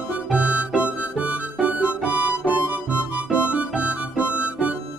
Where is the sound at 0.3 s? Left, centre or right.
Right.